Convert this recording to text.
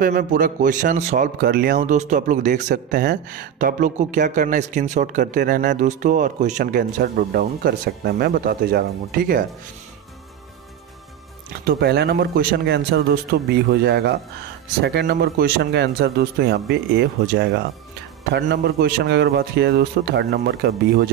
पे मैं पूरा क्वेश्चन सॉल्व कर लिया हूं दोस्तों, आप लोग देख सकते हैं। तो आप लोग को क्या करना है, स्क्रीनशॉट करते रहना है दोस्तों और क्वेश्चन के answer note down कर सकते हैं, मैं बताते जा रहा हूं, ठीक है। तो पहला नंबर क्वेश्चन का आंसर दोस्तों बी हो जाएगा। Second number question का आंसर दोस्तों यहाँ पे ए हो जाएगा। Third number question का अगर बात किया जाए दोस्तों, थर्ड नंबर का बी हो जाएगा।